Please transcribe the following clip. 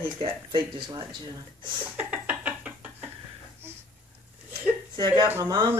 He's got feet just like Jenna. See, I got my mama.